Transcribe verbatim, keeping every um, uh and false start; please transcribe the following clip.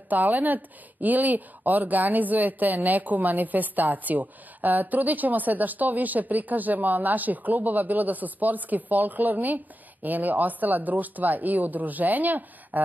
Talenat ili organizujete neku manifestaciju. E, trudit ćemo se da što više prikažemo naših klubova, bilo da su sportski, folklorni ili ostala društva i udruženja.